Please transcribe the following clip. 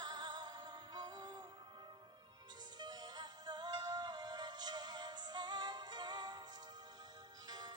The moon. Just when I thought a chance had passed, you.